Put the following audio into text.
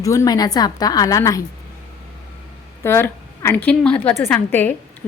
जून महिन्याचा हप्ता आला नाही. तर आणखीन महत्त्वाचं सांगते.